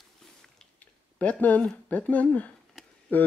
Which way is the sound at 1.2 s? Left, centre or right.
Left.